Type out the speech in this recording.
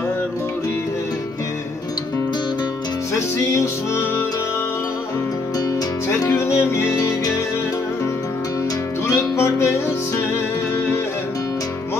Որի հետ ես սեսիուս վրա ձեռքն եմ եկել, դուռդ փակ տեսել։